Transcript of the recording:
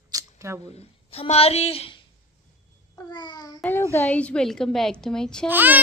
क्या बोलूं हमारी। Hello guys, welcome back to my channel.